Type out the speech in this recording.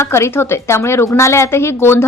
करीत होते. त्यामुळे रुग्णालयातही गोंधळ.